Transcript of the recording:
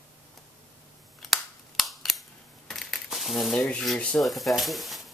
And then there's your silica packet.